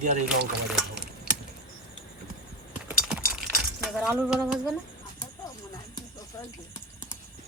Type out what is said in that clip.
আর এই লঙ্কা ভাজা। এবার আলুর বড়া ভাজবে না?